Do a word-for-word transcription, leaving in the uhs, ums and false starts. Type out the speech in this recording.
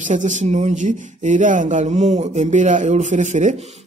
Ze si nnungi era ng'alimu embeera ey'oluferefere.